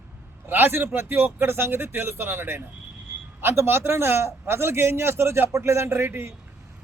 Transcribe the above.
రాసిన ప్రతి ఒక్కడి సంగతి తేలుస్తాను అన్నాడు ఆయన. అంత మాత్రాన ప్రజలకు ఏం చేస్తారో చెప్పట్లేదు అంటారేటి?